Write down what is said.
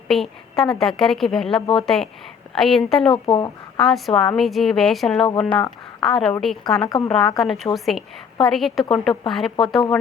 తన దగ్గరికి వెళ్ళబోతే ఇంతలోపు ఆ స్వామీజీ వేషంలో ఉన్న ఆ రౌడీ కనకం రాకను చూసి పరిగెత్తుకుంటూ పారిపోతూ.